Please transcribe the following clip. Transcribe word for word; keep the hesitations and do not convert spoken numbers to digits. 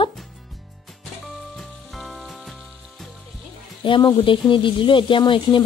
এয়া মই গোটেইখিনি দি দিলোঁ। এতিয়া মই এইখিনি।